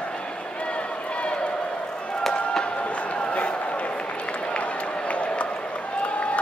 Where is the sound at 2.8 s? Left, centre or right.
Left.